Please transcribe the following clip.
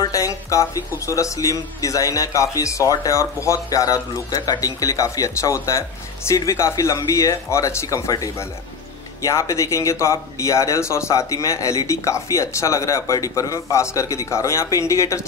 Tank काफ़ी खूबसूरत slim design है, काफ़ी शॉर्ट है और बहुत प्यारा लुक है, कटिंग के लिए काफ़ी अच्छा होता है। सीट भी काफ़ी लंबी है और अच्छी कंफर्टेबल है। यहाँ पे देखेंगे तो आप DRLs और साथ ही में LED काफ़ी अच्छा लग रहा है अपर डिपर में, मैं पास करके दिखा रहा हूँ। यहाँ पे इंडिकेटर।